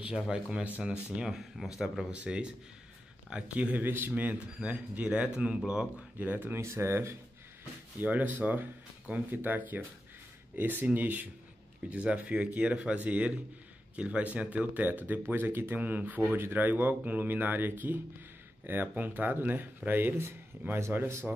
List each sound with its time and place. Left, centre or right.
0.3 s speech: centre
1.0 s speech: centre
6.1 s speech: right
6.5 s speech: right
8.0 s speech: right